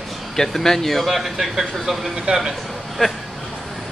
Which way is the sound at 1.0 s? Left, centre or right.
Centre.